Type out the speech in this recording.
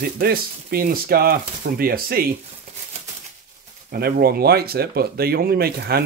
This being the SCAR from VFC, and everyone likes it, but they only make a